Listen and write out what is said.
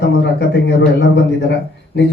ತಮ್ಮಂದ್ರು, ಅಕ್ಕ ತಂಗಿಯರು ಎಲ್ಲರೂ ಬಂದಿದ್ದಾರೆ. ನಿಜ.